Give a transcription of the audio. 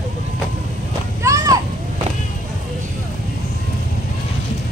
Jalan.